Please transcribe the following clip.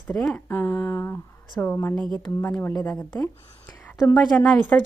So ಮನೆಗೆ ತುಂಬಾ ಒಳ್ಳೆಯದಾಗುತ್ತೆ. ತುಂಬ ಜನ ವಿಸರ್ಜನೆ.